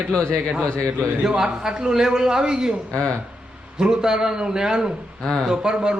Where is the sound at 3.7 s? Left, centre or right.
Centre.